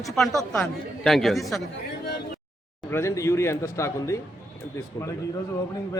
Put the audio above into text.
మంచి పంట వస్తుంది. Thank you. అది సంగతి. ప్రజెంట్ యూరియా ఎంత స్టాక్ ఉంది, ఎంత తీసుకుంటున్నారు? మనకి ఈరోజు ఓపెనింగ్.